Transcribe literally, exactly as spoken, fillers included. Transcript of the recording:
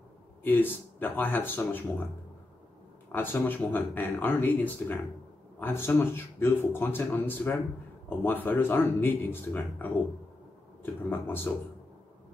Is that I have so much more hope. I have so much more hope, and I don't need Instagram. I have so much beautiful content on Instagram of my photos. I don't need Instagram at all to promote myself.